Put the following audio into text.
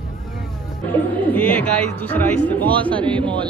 ये गाइस दूसरा, इससे बहुत सारे मॉल।